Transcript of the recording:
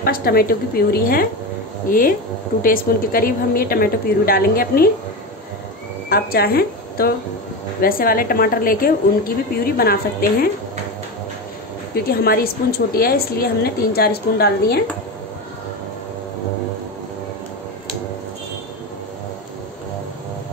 पास tomato की puree है, ये 2 टीस्पून के करीब हम ये टमाटो प्यूरी डालेंगे अपनी। आप चाहें तो वैसे वाले टमाटर लेके उनकी भी प्यूरी बना सकते हैं, क्योंकि हमारी स्पून छोटी है इसलिए हमने 3-4 स्पून डाल दिए हैं।